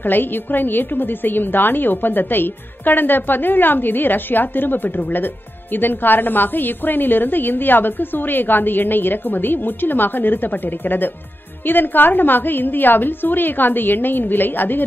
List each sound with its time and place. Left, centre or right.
0.0 s a woman's voice: left